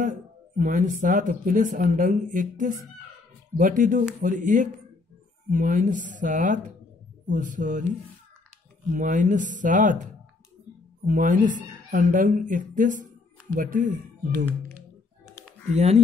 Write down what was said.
Minus 7 plus under 31 बटे 2 और 1 minus 7 और सॉरी माइनस 7 माइनस अंडर 31 बटे 2, यानी।